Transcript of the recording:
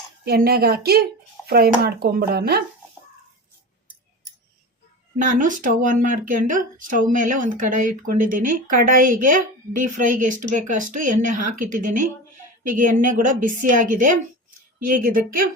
ಎಣ್ಣೆಗೆ ಹಾಕಿ ಫ್ರೈ ಮಾಡ್ಕೊಂಬಿಡೋಣ. ನಾನು stove on ಮಾಡ್ಕೊಂಡು ಸ್ಟವ್ ಮೇಲೆ ಒಂದು ಕಡಾಯಿ ಇಟ್ಕೊಂಡಿದ್ದೀನಿ. ಕಡಾಯಿಗೆ ಡೀಪ್ ಫ್ರೈಗೆ ಎಷ್ಟು ಬೇಕೋ ಅಷ್ಟು ಎಣ್ಣೆ ಹಾಕಿಟ್ಟಿದ್ದೀನಿ. ಈಗ ಎಣ್ಣೆ ಕೂಡ ಬಿಸಿಯಾಗಿದೆ. ಈಗ ಇದಕ್ಕೆ